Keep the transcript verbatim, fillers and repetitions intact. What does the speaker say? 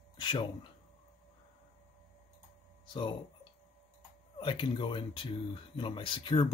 shown. So I can go into, you know, my secure